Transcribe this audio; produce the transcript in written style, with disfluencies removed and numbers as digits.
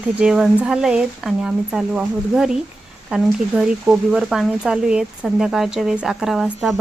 इथे जेवण झालं आहे आणि आम्ही चालू आहोत घरी, कारण की घरी कोबीवर पाणी चालू आहेत. संध्याकाळच्या वेळेस 11 वाजता.